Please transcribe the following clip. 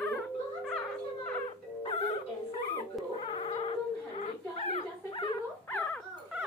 बहुत सारा सामान। अगर ऐसा है तो अब तुम हेमलेट टाउन में जा सकते हो।